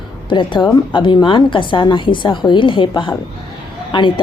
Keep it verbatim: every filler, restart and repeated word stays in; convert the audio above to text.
प्रथम अभिमान कसा नाहीसा होईल हे पाहावे आणि.